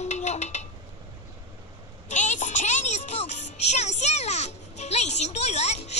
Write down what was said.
It's Chinese Books 上线了，类型多元。